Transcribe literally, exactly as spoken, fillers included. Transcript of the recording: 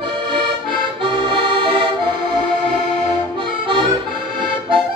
(no speech)